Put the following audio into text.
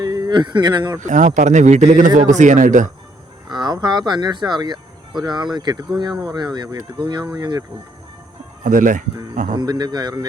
ഇങ്ങനെ അങ്ങോട്ട് ആ പറഞ്ഞ വീട്ടിലേക്കൊന്ന് ഫോക്കസ് ചെയ്യാനായിട്ട്. ആ ഭാഗത്ത് അന്വേഷിച്ചാൽ അറിയാം. ഒരാൾ കെട്ടിത്തൂങ്ങിയാന്ന് പറഞ്ഞാൽ മതി. അപ്പോൾ കെട്ടിത്തൂങ്ങിയാന്ന് ഞാൻ കേട്ടിട്ടുണ്ട്. അതല്ലേ? തൊണ്ടിന്റെ കയറിന്റെ.